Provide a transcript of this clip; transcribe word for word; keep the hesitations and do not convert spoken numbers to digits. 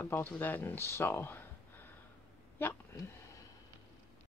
both of them. So yeah.